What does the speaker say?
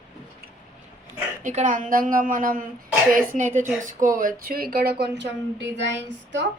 ఇక్కడ అందంగా మనం ఫేస్ని అయితే చూసుకోవచ్చు. ఇక్కడ కొంచెం డిజైన్స్తో.